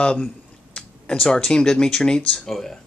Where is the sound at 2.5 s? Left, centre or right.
Centre.